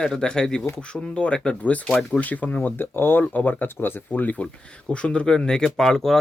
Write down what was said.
এটা দেখাই দিব। খুব সুন্দর একটা dress, white gold শিফনের মধ্যে অল ওভার কাজ করা আছে, ফুললি ফুল। খুব সুন্দর করে নেকে পার্ল করা।